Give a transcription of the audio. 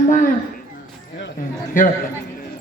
ಹೇಳಪ್ಪ.